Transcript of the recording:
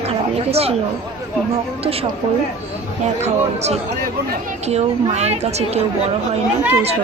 খারাপ লেগেছিল। ভক্ত সকল এক হওয়া উচিত। কেউ মায়ের কাছে কেউ বড় হয় না, কেউ ছোট।